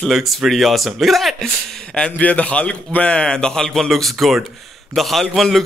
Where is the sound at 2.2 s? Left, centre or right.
Left.